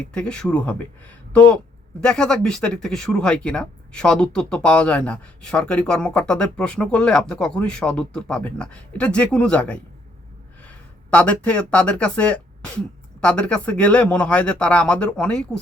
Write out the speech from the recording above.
থেকে শুরু হবে। তো দেখা যাক 20 তারিখ থেকে শুরু হয় কিনা। সদ উত্তর তো পাওয়া যায় না। সরকারি কর্মকর্তাদের প্রশ্ন করলে আপনি কখনোই সদ উত্তর পাবেন না, এটা যে কোনো জায়গায়। তাদের কাছে গেলে মনে হয় যে তারা আমাদের অনেক।